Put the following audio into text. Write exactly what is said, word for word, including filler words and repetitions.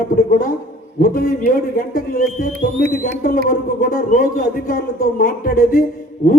అప్పుడు కూడా ఉదయం ఏడు గంటలకు లేస్తే తొమ్మిది గంటల వరకు కూడా రోజు అధికారులతో మాట్లాడేది.